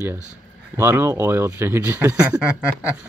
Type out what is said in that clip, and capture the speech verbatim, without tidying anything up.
Yes. A lot of oil changes.